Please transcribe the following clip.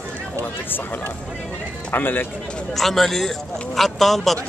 الله يعطيك الصحة والعافية. عملك؟ عملي عطال بطال.